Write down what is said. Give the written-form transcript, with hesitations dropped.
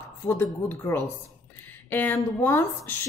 for the good girls. And once she